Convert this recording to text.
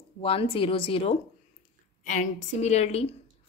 1 0 0, and similarly.